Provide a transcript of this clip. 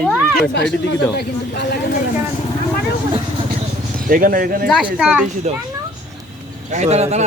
সাইডের দিকে দাও। এখানে এখানে সাইডে এসে দাও।